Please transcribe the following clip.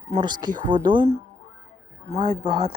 Морських водойм мають багато.